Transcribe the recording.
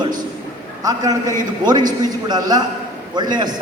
ಆ ಕಾರಣಕ್ಕಾಗಿ ಇದು ಬೋರಿಂಗ್ ಸ್ಪೀಚ್ ಕೂಡ ಅಲ್ಲ, ಒಳ್ಳೆಯ.